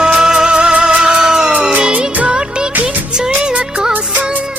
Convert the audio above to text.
నీ గోటి గిచ్చుళ్ళ కోసం.